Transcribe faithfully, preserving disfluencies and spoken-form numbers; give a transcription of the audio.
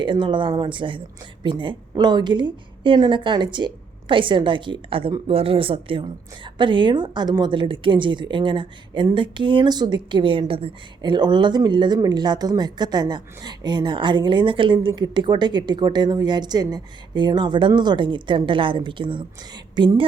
എന്നുള്ളതാണ് മനസ്സിലായത്. പിന്നെ വ്ളോഗിൽ രേണുവിനെ കാണിച്ച് പൈസ ഉണ്ടാക്കി, അതും വേറൊരു സത്യമാണ്. അപ്പോൾ രേണു അത് മുതലെടുക്കുകയും ചെയ്തു. എങ്ങനെ, എന്തൊക്കെയാണ് ശ്രുതിക്ക് വേണ്ടത്, ഉള്ളതും ഇല്ലതും ഇല്ലാത്തതുമൊക്കെ തന്നെ എന്നാ ആരെങ്കിലും നിന്നൊക്കെ എന്തെങ്കിലും കിട്ടിക്കോട്ടെ കിട്ടിക്കോട്ടെ എന്ന് വിചാരിച്ച് തന്നെ രേണു അവിടെ നിന്ന് തുടങ്ങി തെണ്ടൽ ആരംഭിക്കുന്നത്. പിന്നെ.